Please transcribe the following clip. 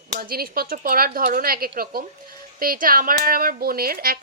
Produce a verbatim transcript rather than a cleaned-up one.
জিনিসপত্র পরার ধরনও এক এক রকম। তো এটা আমার আর আমার বোনের এক।